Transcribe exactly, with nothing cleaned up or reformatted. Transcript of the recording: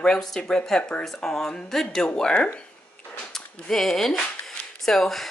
Roasted red peppers on the door. Then, so.